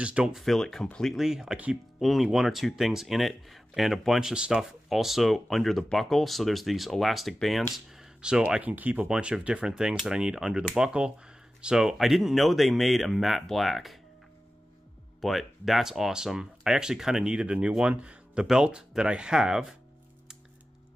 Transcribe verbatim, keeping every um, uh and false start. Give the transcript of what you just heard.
Just don't fill it completely. I keep only one or two things in it and a bunch of stuff also under the buckle. So there's these elastic bands, so I can keep a bunch of different things that I need under the buckle. So I didn't know they made a matte black, but that's awesome. I actually kinda needed a new one. The belt that I have